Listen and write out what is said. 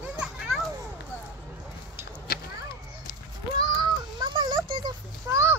There's an owl. Frog. Mama, look, there's a frog.